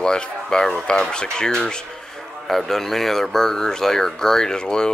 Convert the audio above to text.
The last 5 or 6 years. I've done many of their burgers. They are great as well.